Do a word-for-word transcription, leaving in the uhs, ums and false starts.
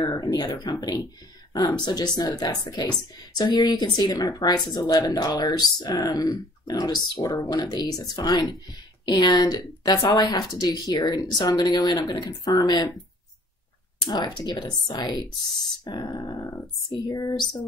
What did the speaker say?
In the other company. Um, so just know that that's the case. So here you can see that my price is eleven dollars, um, and I'll just order one of these. It's fine. And that's all I have to do here. And so I'm gonna go in, I'm gonna confirm it. Oh, I have to give it a site. Uh, let's see here. So